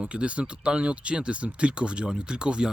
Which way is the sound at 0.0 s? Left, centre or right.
Right.